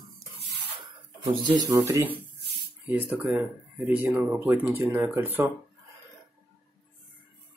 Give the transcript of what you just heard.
Вот здесь внутри есть такое резиновое уплотнительное кольцо.